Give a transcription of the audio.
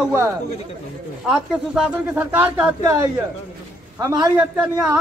हुआ है। आपके सुशासन की सरकार का हत्या है ये, हमारी हत्या नहीं है।